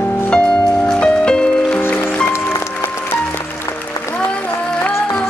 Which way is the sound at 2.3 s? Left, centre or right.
Left.